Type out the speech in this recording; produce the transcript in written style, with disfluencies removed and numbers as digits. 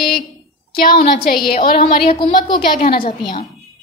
क्या होना चाहिए और हमारी हुकूमत को क्या कहना चाहती हैं आप?